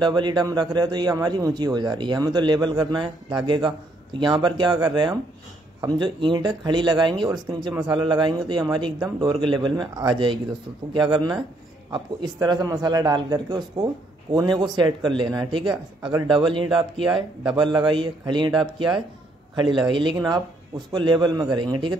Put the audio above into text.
Double ईंट हम रख रहे हैं तो ये हमारी ऊंची हो जा रही है, हमें तो लेवल करना है धागे का। तो यहाँ पर क्या कर रहे हैं हम जो ईंट है खड़ी लगाएंगे और उसके नीचे मसाला लगाएंगे तो ये हमारी एकदम डोर के लेवल में आ जाएगी दोस्तों। तो क्या करना है आपको, इस तरह से मसाला डाल करके उसको कोने को सेट कर लेना है, ठीक है। अगर डबल ईंट आपकी आए डबल लगाइए, खड़ी ईंट आपकी आए खड़ी लगाइए, लेकिन आप उसको लेवल में करेंगे, ठीक है।